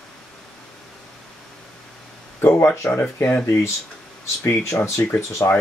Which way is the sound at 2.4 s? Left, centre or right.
Left.